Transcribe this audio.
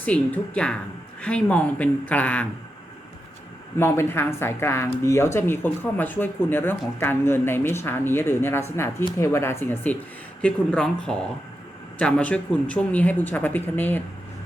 สิ่งทุกอย่างให้มองเป็นกลาง มองเป็นทางสายกลาง เดี๋ยวจะมีคนเข้ามาช่วยคุณในเรื่องของการเงินในไม่ช้านี้ หรือในลักษณะที่เทวดาสิ่งศักดิ์สิทธิ์ที่คุณร้องขอ จะมาช่วยคุณช่วงนี้ให้บูชาพระพิฆเนศ